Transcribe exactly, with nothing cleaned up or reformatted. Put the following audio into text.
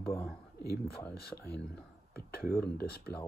Aber ebenfalls ein betörendes Blau.